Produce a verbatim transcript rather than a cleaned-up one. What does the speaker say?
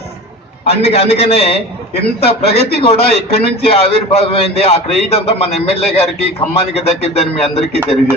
అందుకే అందుకనే ఇంత ప్రగతి కూడా ఇక్కడి నుంచి ఆవిర్భావమైంది. ఆ క్రెడిట్ అంతా మన ఎమ్మెల్యే గారికి, ఖమ్మానికి దక్కిద్దని మీ అందరికీ తెలియజేస్తాను.